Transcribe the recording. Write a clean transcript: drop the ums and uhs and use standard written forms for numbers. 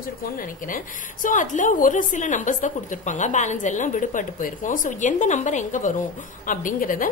இருக்கும்னு நினைக்கிறேன். ஸோ அதுல ஒரு சில நம்பர்ஸ் தான் கொடுத்துருப்பாங்க, பேலன்ஸ் எல்லாம் விடுபட்டு போயிருக்கும். ஸோ எந்த நம்பர் எங்க வரும் அப்படிங்கிறத.